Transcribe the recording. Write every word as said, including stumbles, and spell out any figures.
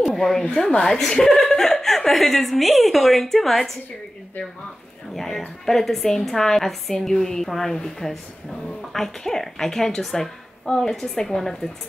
Worrying too much. That's just me worrying too much. You're their mom, you know? Yeah, yeah. But at the same time, I've seen Yuri crying because, you know, I care. I can't just like, oh, it's just like one of the